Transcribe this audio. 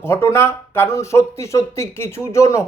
ঘটনা, কারণ সত্যি সত্যি কিছুজন।